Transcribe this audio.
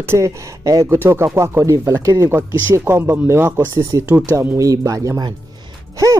Kutoka kwako Diva, lakini nikuhakikishie kwamba mume wako sisi tutamuiba jamani. He.